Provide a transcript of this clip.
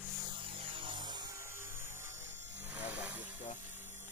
Dobra, wiesz co?